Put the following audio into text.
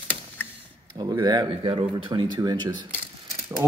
Oh, look at that. We've got over 22 inches.